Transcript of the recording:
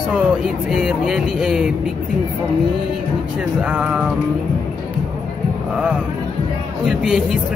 So it's really a big thing for me, which is will be a history.